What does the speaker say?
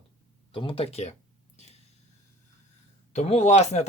Тому таке. Тому, власне,